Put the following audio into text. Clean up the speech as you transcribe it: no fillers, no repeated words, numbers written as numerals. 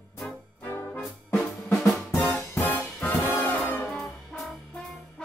(no speech)